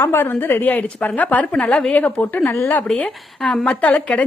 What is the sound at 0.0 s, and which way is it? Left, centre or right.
A woman's voice, left.